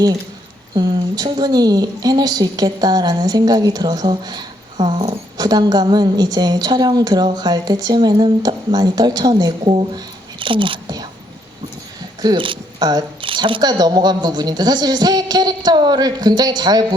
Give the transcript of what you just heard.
충분히 해낼 수 있겠다라는 생각이 들어서 부담감은 이제 촬영 들어갈 때쯤에는 많이 떨쳐내고 했던 것 같아요. 잠깐 넘어간 부분인데 사실 세 캐릭터를 굉장히 잘.